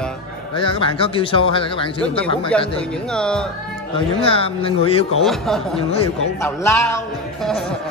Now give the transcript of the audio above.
Để cho các bạn có kêu show hay là các bạn sử dụng tác phẩm mà từ những người yêu cũ, những người yêu cũ. Tào lao.